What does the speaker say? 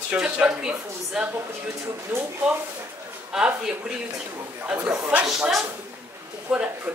Icyo tuba twifuza nko kuri YouTube ni uko abavuye kuri YouTube adufasha gukora.